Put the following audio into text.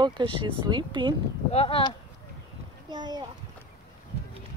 Because she's sleeping. Uh-uh. Yeah.